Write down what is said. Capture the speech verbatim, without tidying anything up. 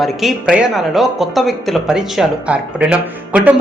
వారికి ప్రయాణాలలో కొత్త వ్యక్తుల పరిచయాలు ఏర్పడిన. కుటుంబ.